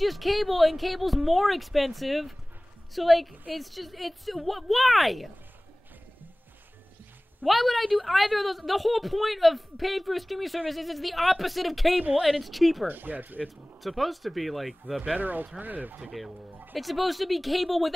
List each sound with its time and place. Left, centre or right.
0.0 s a woman's voice: centre
7.4 s a woman's voice: centre
12.8 s speech: right
13.8 s a woman's voice: centre
15.0 s speech: right
16.7 s a woman's voice: centre